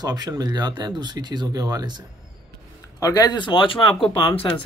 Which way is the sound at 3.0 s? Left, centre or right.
Left.